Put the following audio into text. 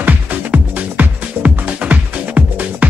(no speech)